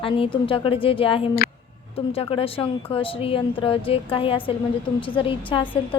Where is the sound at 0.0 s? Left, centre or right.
Centre.